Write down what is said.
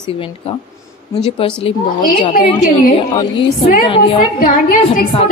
Event का। मुझे personally बहुत ज़्यादा एंजॉय किया और ये सब डांडिया।